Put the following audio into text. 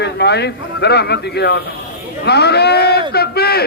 আজমাইন বিরহমাতিকা ইয়া। নারে তাকবীর।